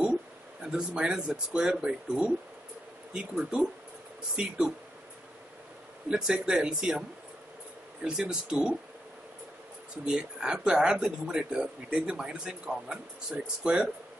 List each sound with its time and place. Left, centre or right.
0.7 s speech: centre
6.0 s speech: centre
10.1 s speech: centre